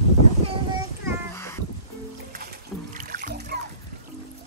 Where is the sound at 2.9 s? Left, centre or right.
Right.